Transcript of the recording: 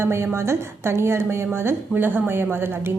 மயமாதல், தனியார் மயமாதல், உலகமயமாதல் அப்படின்னு.